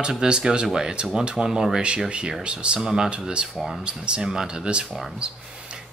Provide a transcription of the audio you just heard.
Of this goes away. It's a 1-to-1 mole ratio here, so some amount of this forms and the same amount of this forms.